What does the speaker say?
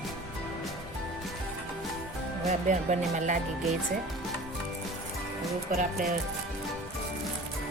હવે બંનેમાં લાગી ગઈ છે. હવે ઉપર આપણે.